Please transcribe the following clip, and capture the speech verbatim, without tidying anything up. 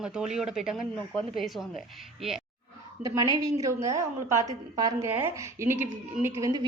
தோழியோடு போயிட்டாங்கன்னு உட்காந்து பேசுவாங்க. ஏன் இந்த மனைவிங்கிறவங்க அவங்கள பார்த்து பாருங்கள், இன்றைக்கி இன்றைக்கி வந்து.